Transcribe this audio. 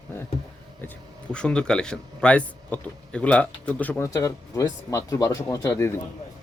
হ্যাঁ, এই যে খুব সুন্দর কালেকশন। প্রাইস কত? এগুলা 1450 টাকার ড্রেস মাত্র 1250 টাকা দিয়ে দিব।